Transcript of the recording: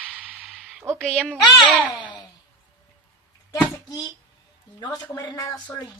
Ok, ya me voy. ¡Eh! Quédate aquí y no vas a comer nada, solo.